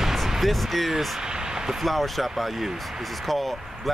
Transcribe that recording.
This is the flower shop I use. This is called